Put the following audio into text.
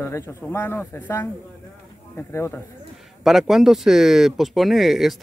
Derechos Humanos, CESAN, entre otras. ¿Para cuándo se pospone esta?